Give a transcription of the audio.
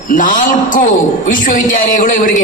4 ವಿಶ್ವವಿದ್ಯಾಲಯಗಳು ಇವರಿಗೆ.